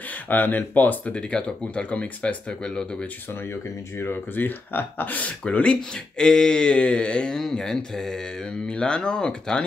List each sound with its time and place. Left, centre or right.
0.1 s speech: left; by 3.1 s centre
3.3 s speech: left
5.5 s speech: centre